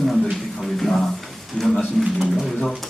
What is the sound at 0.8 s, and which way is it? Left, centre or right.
A man's voice, centre.